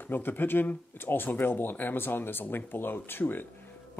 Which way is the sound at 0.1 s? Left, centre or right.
Left.